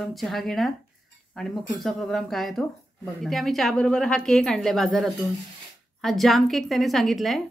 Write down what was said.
चहा घेणार आणि मग पुढचा प्रोग्राम काय आहे तो बघणार. इथे आम्ही चहाबरोबर हा केक आणलाय बाजारातून. हा जाम केक त्याने सांगितलाय.